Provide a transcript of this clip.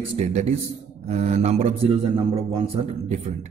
State, that is number of zeros and number of ones are different.